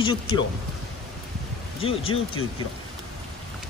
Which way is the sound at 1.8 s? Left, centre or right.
Centre.